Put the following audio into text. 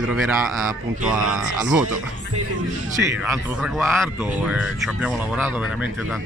Troverà appunto al voto. Sì, altro traguardo, ci abbiamo lavorato veramente tanto.